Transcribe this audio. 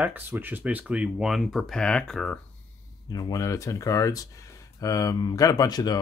Which is basically one per pack, or, you know, 1 out of 10 cards. Got a bunch of those.